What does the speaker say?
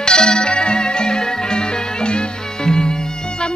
သ